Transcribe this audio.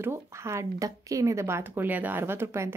ಆ ಡಕ್ ಏನಿದೆ ಬಾತುಕೋಳಿ, ಅದು 60 ರೂಪಾಯಿ ಅಂತ.